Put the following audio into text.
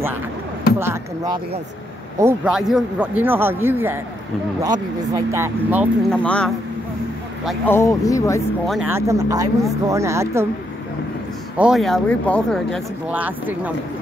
Black, black, and Robbie goes, oh, you know how you get. Robbie was like that, melting them off. Like, oh, he was going at them, I was going at them. Oh, yeah, we both were just blasting them.